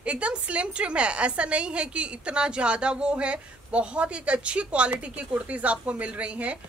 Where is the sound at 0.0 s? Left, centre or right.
Right.